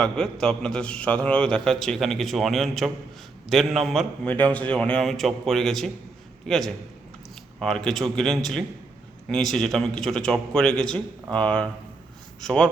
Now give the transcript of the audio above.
লাগবে। তো আপনাদের সাধারণভাবে দেখাচ্ছি, এখানে কিছু অনিয়ন চপ, 1.5 নম্বর মিডিয়াম সাইজের অনিয়ন আমি চপ করে গেছি, ঠিক আছে। আর কিছু গ্রিন চিলি নিয়েছি, যেটা আমি কিছুটা চপ করে রেখেছি। আর সবার।